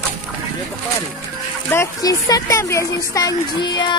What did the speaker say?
Daqui em setembro, e a gente tá em dia.